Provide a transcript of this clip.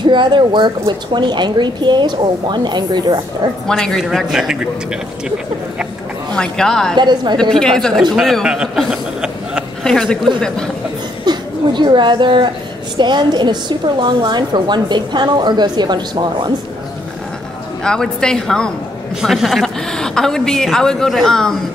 You rather work with 20 angry PAs or one angry director? One angry director. Angry director. Oh my God. That is my favorite The PAs are the glue. They are the glue that binds. Would you rather stand in a super long line for one big panel or go see a bunch of smaller ones? I would stay home. I would go to